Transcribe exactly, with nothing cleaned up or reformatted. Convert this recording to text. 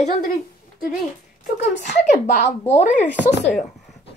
레전더리들이 조금 사게 마, 머리를 썼어요.